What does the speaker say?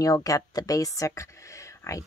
You'll get the basic idea.